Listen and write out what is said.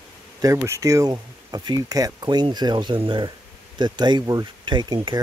There was still a few capped queen cells in there that they were taking care.